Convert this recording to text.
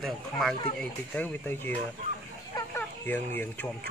ទៅខ្មៅតិចអីតិចទៅវាទៅជារៀងជាំ។